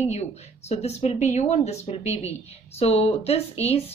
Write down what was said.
U. So this will be U and this will be V. So this is